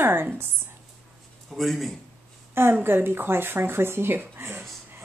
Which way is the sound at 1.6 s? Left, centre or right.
Centre.